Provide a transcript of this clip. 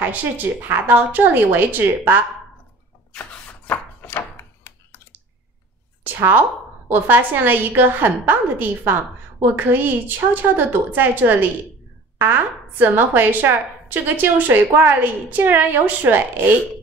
还是只爬到这里为止吧。瞧，我发现了一个很棒的地方，我可以悄悄地躲在这里。啊，怎么回事儿？这个旧水罐里竟然有水！